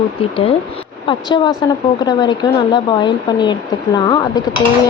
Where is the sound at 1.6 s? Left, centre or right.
Centre.